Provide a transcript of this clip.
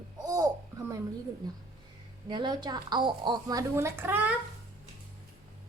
โอ้ทำไมมันลื่นเนาะ เดี๋ยวเราจะเอาออกมาดูนะครับ